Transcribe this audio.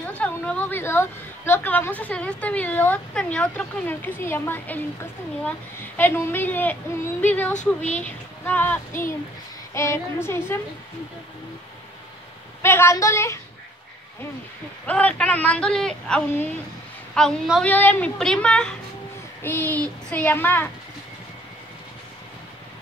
A un nuevo video. Lo que vamos a hacer en este video, tenía otro canal que se llama Eliud Castañeda. En un video subí ¿cómo se dice? Pegándole, reclamándole a un novio de mi prima y se llama.